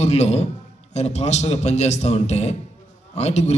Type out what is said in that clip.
ఊర్లో ఆయన పాస్టర్గా పనిచేస్తూ ఉంటే ఆంటీ.